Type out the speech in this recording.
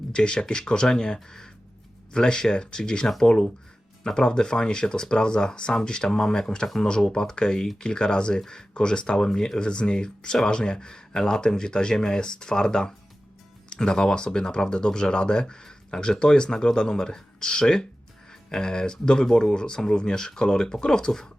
Gdzieś jakieś korzenie w lesie czy gdzieś na polu. Naprawdę fajnie się to sprawdza. Sam gdzieś tam mam jakąś taką nożołopatkę i kilka razy korzystałem z niej, przeważnie latem, gdzie ta ziemia jest twarda. Dawała sobie naprawdę dobrze radę. Także to jest nagroda numer 3. Do wyboru są również kolory pokrowców.